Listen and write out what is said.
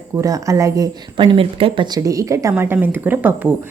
కూర, అలాగే పండుమిరపకాయ పచ్చడి, ఇక టమాటా మెంతికూర పప్పు.